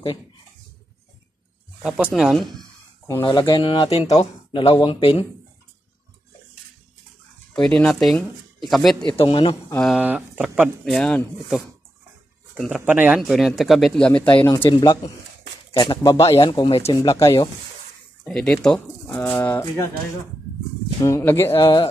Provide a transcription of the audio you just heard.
Okay. Tapos niyan, kung nalagay na natin to, dalawang pin, pwede nating ikabit itong trackpad. Yan, ito. Itong trackpad na yan, pwede natin ikabit gamit tayo ng chain block. Kahit nakababa yan, kung may chain block kayo, eh dito, lagi.